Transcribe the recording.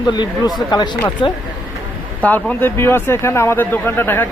Lip গ্লোসের collection আছে। তারপর view আছে এখানে আমাদের দোকানটা ঢাকা।